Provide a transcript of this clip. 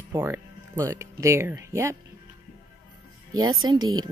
Port. Look, there. Yep. Yes, indeed.